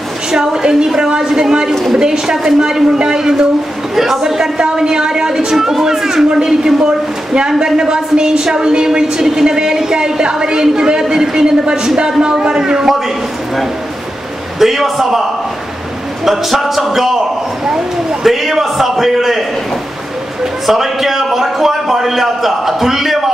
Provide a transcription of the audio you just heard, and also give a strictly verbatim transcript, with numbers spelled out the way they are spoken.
ശൗൽ എന്നീ പ്രവാചകന്മാരും ഉപദേഷ്ടാക്കന്മാരും ഉണ്ടായിരുന്നു. അവർ കർത്താവിനെ ആരാധിച്ചും ഉപവസിച്ചും കൊണ്ടിരിക്കുമ്പോൾ ഞാൻ ബർന്നബാസിനെയും ശൗലിനെയും വിളിച്ചിരിക്കുന്ന വേലയ്ക്കായിട്ട് അവരെ എനിക്ക് വേർതിരിപ്പീൻ എന്ന് പരിശുദ്ധാത്മാവ് പറഞ്ഞു. മതി. ദൈവസഭ, the church of God, ദൈവസഭയുടെ സഭയ്ക്ക് മറക്കുവാൻ പാടില്ലാത്ത അതുല്യമായ.